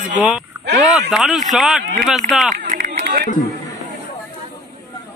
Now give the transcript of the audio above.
ও দারুণ শট বিভাস দা।